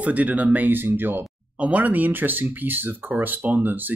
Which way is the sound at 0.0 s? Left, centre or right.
Right.